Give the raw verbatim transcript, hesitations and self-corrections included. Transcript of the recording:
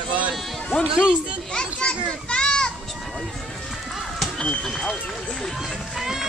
One, two.